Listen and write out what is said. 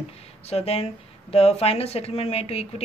So then the final settlement made to equity.